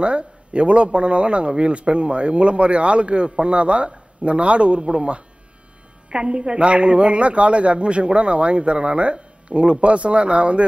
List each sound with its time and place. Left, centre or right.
0.0 s a man's voice: right